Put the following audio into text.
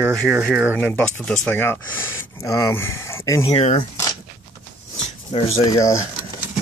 Here, here, here, and then busted this thing out. In here, there's a